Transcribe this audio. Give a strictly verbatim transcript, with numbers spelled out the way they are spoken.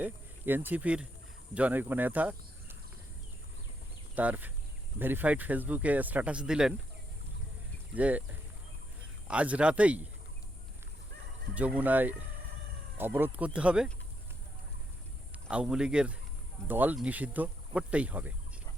এনসিপির জনৈক নেতা তার ভেরিফাইড ফেসবুকে স্ট্যাটাস দিলেন যে আজ রাতেই যমুনায় অবরোধ করতে হবে, আওয়ামী লীগের দল নিষিদ্ধ করতেই হবে।